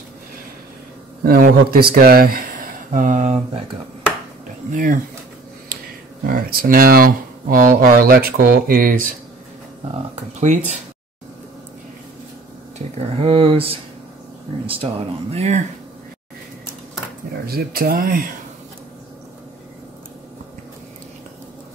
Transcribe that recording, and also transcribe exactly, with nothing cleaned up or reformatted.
And then we'll hook this guy uh, back up down there. All right, so now all our electrical is uh, complete. Take our hose, install it on there. Get our zip tie.